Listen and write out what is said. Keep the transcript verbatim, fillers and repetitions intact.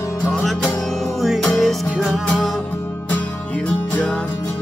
All I do is call, you come.